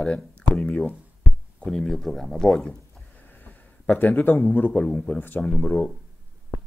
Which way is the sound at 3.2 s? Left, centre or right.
Left.